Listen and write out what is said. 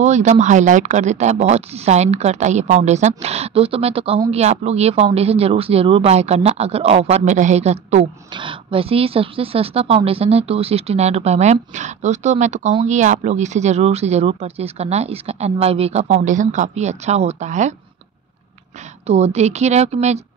एकदम हाईलाइट कर देता है, बहुत शाइन करता है ये फाउंडेशन। दोस्तों मैं तो कहूँगी आप लोग ये फाउंडेशन ज़रूर से ज़रूर बाय करना अगर ऑफ़र में रहेगा तो। वैसे ये सबसे सस्ता फाउंडेशन है 269 रुपये में। दोस्तों मैं तो कहूँगी आप लोग इसे ज़रूर से ज़रूर परचेज़ करना। इसका NYBae का फाउंडेशन काफ़ी अच्छा होता है। तो देख ही रहे हो कि मैं।